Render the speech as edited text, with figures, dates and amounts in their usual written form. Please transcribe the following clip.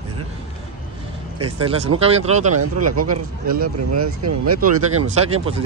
Mira. Esta es la... Nunca había entrado tan adentro de la coca, es la primera vez que me meto. Ahorita que me saquen, pues.